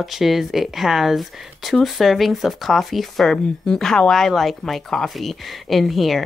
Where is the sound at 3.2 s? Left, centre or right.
Centre.